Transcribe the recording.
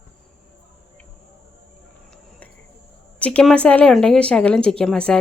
Chicken masala ഉണ്ടെങ്കിൽ ശകലം chicken masala.